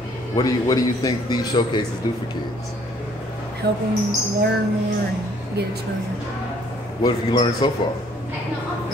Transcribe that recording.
What do you think these showcases do for kids? Help them learn more and get exposure. What have you learned so far?